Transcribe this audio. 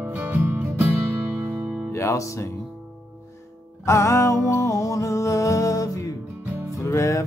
Yeah, I'll sing. I wanna love you forever.